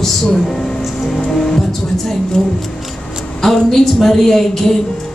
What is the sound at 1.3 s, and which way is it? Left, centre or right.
Car, centre.